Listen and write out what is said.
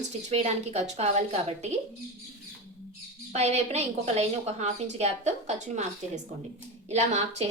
Stitch వేయడానికి ఖర్చు కావాలి కాబట్టి పై వైపున ఇంకొక లైన్ ఒక హాఫ్ ఇంచ్ గ్యాప్తో ఖర్చుని మార్క్ చేసేసుకోండి. ఇలా మార్క్.